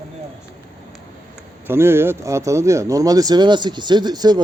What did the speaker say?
Tanıyor ya. Aa, tanıdı ya. Normalde sevemezsin ki. Sev, sev.